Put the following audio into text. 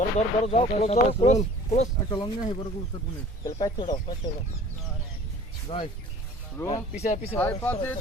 ধরো ধরো ধরো, যাও, ক্লোজ যাও, ক্লোজ ক্লোজ। একটা লং নিয়ে পরে ক্লোজ করবো। তাহলে পাইতে দাও, পাইতে দাও। যাই। রোল। পিছে পিছে।